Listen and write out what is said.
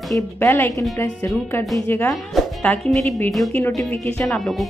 के bell icon press ज़रूर कर दीजिएगा ताकि मेरी वीडियो की नोटिफिकेशन आप लोगों।